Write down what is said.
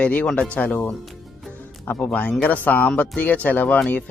Peri കൊണ്ടുവച്ചാലോ. അപ്പോൾ ഭയങ്കര സാമ്പത്തിക ചിലവാണ് ഈ.